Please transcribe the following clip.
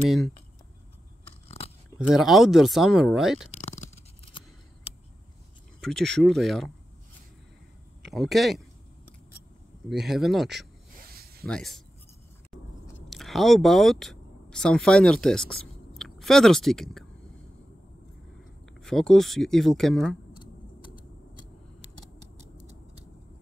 Mean, they're out there somewhere, right? Pretty sure they are. Okay, we have a notch. Nice. How about some finer tasks? Feather sticking. Focus, you evil camera.